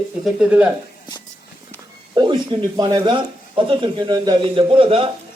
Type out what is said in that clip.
İteklediler. O 3 günlük manevra Atatürk'ün önderliğinde burada.